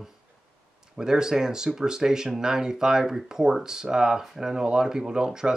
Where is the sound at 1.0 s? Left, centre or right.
Centre.